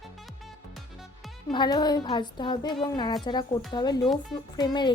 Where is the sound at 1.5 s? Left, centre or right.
Centre.